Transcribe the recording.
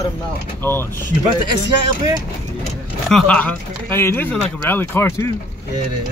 Them out. Oh shit. You brought the STI up here? Yeah. Hey, it is like a rally car too. Yeah, it is.